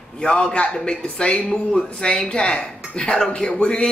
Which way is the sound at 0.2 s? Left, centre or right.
Centre.